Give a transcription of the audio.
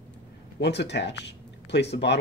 Once attached, place the bottle